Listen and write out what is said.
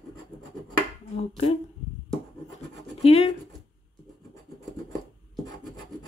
Okay. Here.